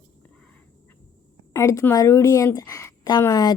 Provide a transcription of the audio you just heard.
அடுத்து மறுபடியும்.